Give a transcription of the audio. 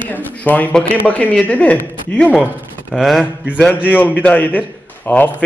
Şu an bakayım bakayım yedi mi? Yiyor mu? He, güzelce ye oğlum, bir daha yedir. Aferin.